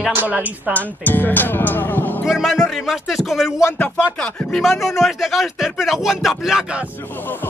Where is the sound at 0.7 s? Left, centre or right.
Left.